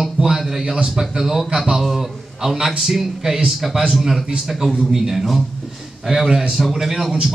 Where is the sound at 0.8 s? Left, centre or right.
Centre.